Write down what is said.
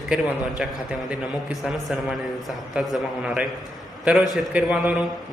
शेतकरी बांधवांच्या खात्यामध्ये नमो किसान सन्मान निधीचा हप्ता जमा होणार आहे. तर शेतकरी बांधवांनो,